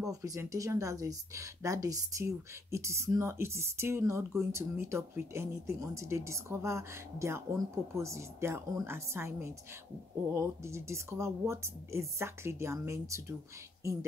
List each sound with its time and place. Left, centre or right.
0.0 s a woman's voice: right